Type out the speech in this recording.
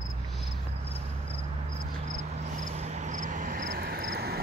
(no speech)